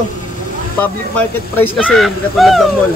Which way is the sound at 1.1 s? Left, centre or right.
Centre.